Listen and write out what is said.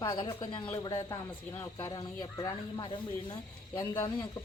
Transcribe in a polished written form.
പകലൊക്കെ ഞങ്ങൾ ഇവിടെ താമസിക്കുന്ന ആൾക്കാരാണ്. എപ്പോഴാണ് ഈ മരം വീണ് എന്താണെന്ന് ഞങ്ങൾക്ക്.